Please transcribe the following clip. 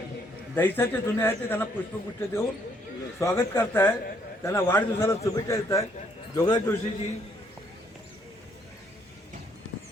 दहिसरचे जुने आहेत, ते त्यांना पुष्पगुच्छ देऊन स्वागत करताय, त्यांना वाढदिवसाला शुभेच्छा देत आहे. जोगराज जोशीजी.